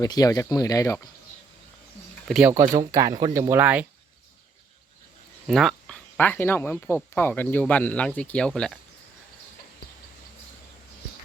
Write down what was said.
ไปเที่ยวจักมื้อใดดอก ไปเที่ยวก่อนสงกรานต์คนจังบ่หลาย เนาะไปพี่น้องมาพบพ้อกันอยู่บ้านหลังสีเขียวพุ่นแหละ